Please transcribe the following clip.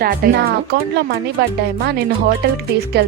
నా అకౌంట్ లో మనీ పడ్డాయమ్మా, నేను హోటల్ కి తీసుకెళ్తాను.